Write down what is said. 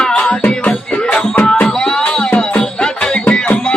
நீ வந்தீரம்மா. நாட்டுக்கு அம்மா.